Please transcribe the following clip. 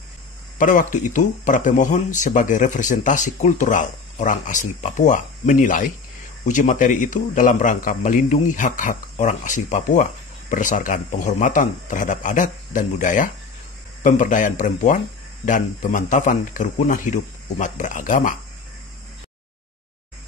Pada waktu itu, para pemohon sebagai representasi kultural orang asli Papua menilai uji materi itu dalam rangka melindungi hak-hak orang asli Papua berdasarkan penghormatan terhadap adat dan budaya, pemberdayaan perempuan, dan pemantapan kerukunan hidup umat beragama.